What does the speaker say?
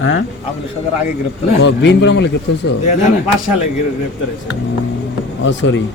হ্যাঁ? আওয়ামী লীগ সরকার আগে গ্রেপ্তার। ও, বিএনপির আমলে গ্রেপ্তার হয়েছো? 2005 সালে গ্রেপ্তার হয়েছে। ও সরি।